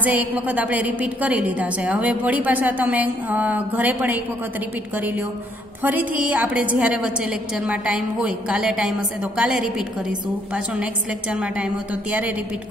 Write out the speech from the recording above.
આજે એક વખત આપણે રિપીટ કરી લીધા છે. હવે વળી પાછા તમે ઘરે પણ એક વખત રિપીટ કરી લ્યો. ફરીથી આપણે જ્યારે વચ્ચે લેક્ચરમાં ટાઈમ હોય, કાલે ટાઈમ હશે તો કાલે રિપીટ કરીશું, પાછો નેક્સ્ટ લેક્ચરમાં ટાઈમ હોય તો ત્યારે રિપીટ.